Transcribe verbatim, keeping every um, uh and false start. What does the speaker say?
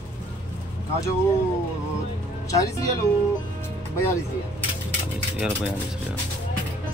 काजू चालीस रियाल वो बयालीस रियाल। चालीस रियाल, बयालीस रियाल।